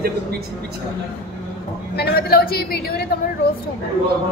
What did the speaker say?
ମାନେ ମତେ ଲାଗୁଛି ଏଇ ଭିଡ଼ିଓରେ ତମର ରୋଷ୍ଟ ହବ।